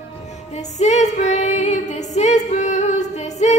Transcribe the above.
This is brave, this is bruised, this is.